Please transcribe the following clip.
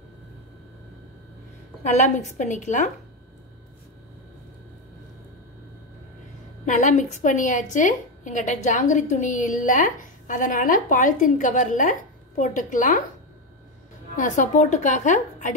நல்லா மிக்ஸ் பண்ணிக்கலாம். நல்லா மிக்ஸ் பண்ணியாச்சு. எங்கிட்ட ஜாங்கிரி துணி இல்லை, அதனால் பாலித்தீன் கவரில் போட்டுக்கலாம். நான் சப்போர்ட்டுக்காக.